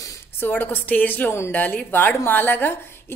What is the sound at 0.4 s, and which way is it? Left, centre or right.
A woman's voice, left.